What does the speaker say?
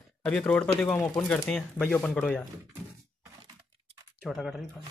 अब ये करोड़पति को हम ओपन करते हैं। भाई ओपन करो यार, छोटा कटर।